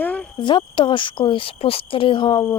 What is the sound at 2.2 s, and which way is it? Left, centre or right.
Speech, left.